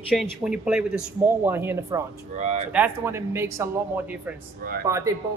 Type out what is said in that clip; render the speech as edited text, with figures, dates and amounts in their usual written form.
Change when you play with the small one here in the front. Right. So that's the one that makes a lot more difference. Right. But they both